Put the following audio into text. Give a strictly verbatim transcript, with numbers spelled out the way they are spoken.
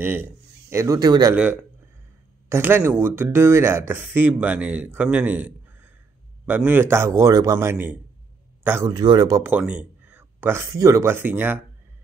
เอดูเทวดาเลย แต่ละนี่อูตเดวดาแต่ซีบานี่คำนี้ แบบนี้ตาโกเลยประมาณนี้ ตากุยเลยปพอนี่ ปะซีเลยปะสิญา။